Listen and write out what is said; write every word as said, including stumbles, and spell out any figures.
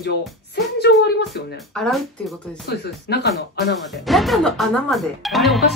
浄。洗浄ありますよね。洗うっていうことです。そうです、そうです。中の穴まで。中の穴まで。あれおかし